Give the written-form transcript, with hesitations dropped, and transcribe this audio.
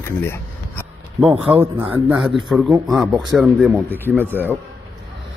مليح. Bon خاوتنا، عندنا هاد ال fourgon، ها بوكسير مديمونتي كيما تاعو.